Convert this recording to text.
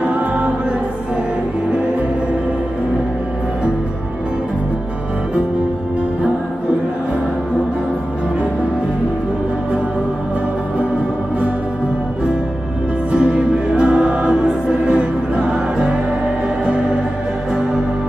Abres, seguiré. Afuera como un mendigo. Si me abres, entraré.